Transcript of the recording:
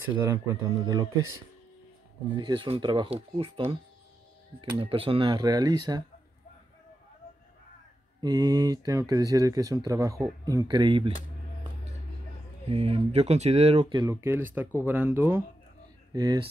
Se darán cuenta de lo que es. Como dije, es un trabajo custom que una persona realiza. Y tengo que decir que es un trabajo increíble. Yo considero que lo que él está cobrando es